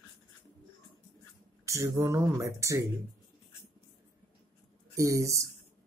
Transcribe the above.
Trigonometry is